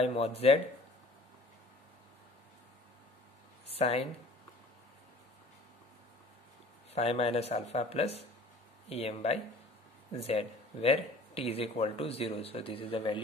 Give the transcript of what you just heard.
Mod z sin phi minus alpha plus Em by z, where t is equal to 0. So this is the value.